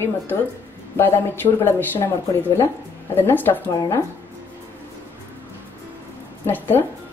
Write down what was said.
ಮತ್ತು ಬಾದಾಮಿ ಚೂರುಗಳ ಮಿಶ್ರಣ ಮಾಡ್ಕೊಂಡಿದ್ವಲ್ಲ, ಅದನ್ನು ಸ್ಟಫ್ ಮಾಡೋಣ. ನಂತರ.